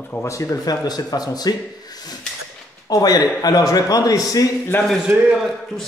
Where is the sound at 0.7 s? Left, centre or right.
Left.